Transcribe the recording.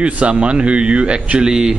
Someone who you actually